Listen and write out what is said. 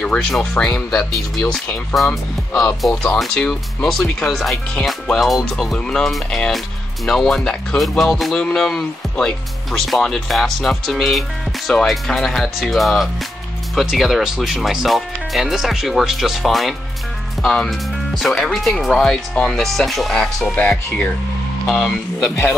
Original frame that these wheels came from bolts onto, mostly because I can't weld aluminum and no one that could weld aluminum like responded fast enough to me, so I kind of had to put together a solution myself, and this actually works just fine. So everything rides on this central axle back here. The